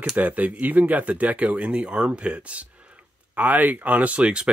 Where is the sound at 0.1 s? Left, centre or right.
Right.